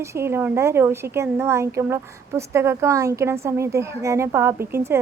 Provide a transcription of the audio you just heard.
ശീലമുണ്ട്. രോഷിക്ക് എന്ന് വാങ്ങിക്കുമ്പോൾ പുസ്തകമൊക്കെ വാങ്ങിക്കണ സമയത്ത് ഞാൻ പാപ്പിക്കും.